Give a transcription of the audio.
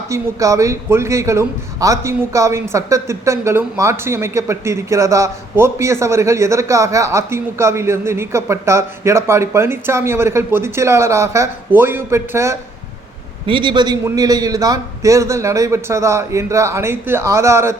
அதிமுகவில் கொள்கைகளும் அதிமுகவின் சட்ட திட்டங்களும் மாற்றியமைக்கப்பட்டிருக்கிறதா? ஓபிஎஸ் அவர்கள் எதற்காக அதிமுகவிலிருந்து நீக்கப்பட்டார்? எடப்பாடி பழனிசாமி அவர்கள் பொதுச் செயலாளராக ஓய்வு பெற்ற நீதிபதி முன்னிலையில்தான் தேர்தல் நடைபெற்றதா என்ற அனைத்து ஆதார.